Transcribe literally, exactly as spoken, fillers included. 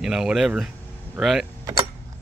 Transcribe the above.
You know, whatever, right?